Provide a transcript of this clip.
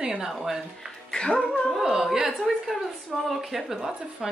In that one. Cool. Yeah, it's always kind of a small little kit, but lots of fun.